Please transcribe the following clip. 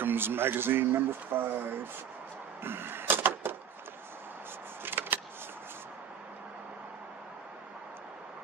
Comes magazine number 5.